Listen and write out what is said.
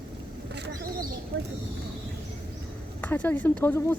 나도 한 개 먹고 싶어. 과자 있으면 더 줘보세요.